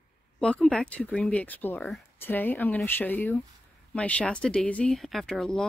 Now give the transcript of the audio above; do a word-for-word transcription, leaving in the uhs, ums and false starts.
Welcome back to Green Bee Explorer. Today I'm going to show you my Shasta daisy after a long